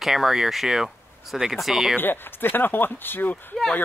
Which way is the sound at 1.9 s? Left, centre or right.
Left.